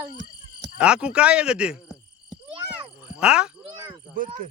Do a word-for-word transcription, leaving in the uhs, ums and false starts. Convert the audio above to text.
आकू काय आहे ग ते? हा.